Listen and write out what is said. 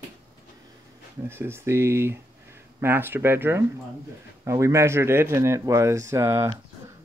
This is the master bedroom. We measured it and it was